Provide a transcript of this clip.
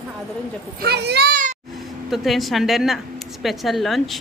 ᱟᱫᱚ ᱞᱤᱧ ᱡᱟᱹᱯᱤᱫ ᱠᱮᱫᱟ᱾ ᱛᱚ ᱛᱮᱦᱮᱧ ᱥᱟᱱᱰᱮ ᱨᱮᱱᱟᱜ ᱥᱯᱮᱥᱟᱞ ᱞᱟᱧᱪ᱾